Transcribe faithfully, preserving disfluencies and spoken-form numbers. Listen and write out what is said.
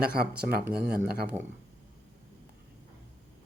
นะครับสำหรับเนื้อเงินนะครับผม